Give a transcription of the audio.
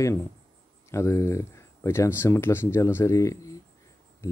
செய்யணும். அது by chance சிமெண்ட்டில் செஞ்சாலும் சரி.